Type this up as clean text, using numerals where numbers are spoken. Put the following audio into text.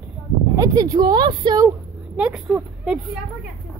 It's a draw, so next one. It's Whoever gets.